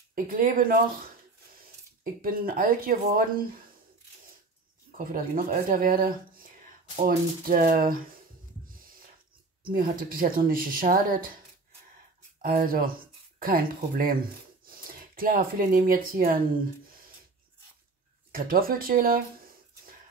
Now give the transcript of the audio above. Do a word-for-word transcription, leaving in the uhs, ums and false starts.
Ich lebe noch. Ich bin alt geworden. Ich hoffe, dass ich noch älter werde. Und äh, mir hat es bis jetzt noch nicht geschadet. Also kein Problem. Klar, viele nehmen jetzt hier einen Kartoffelschäler.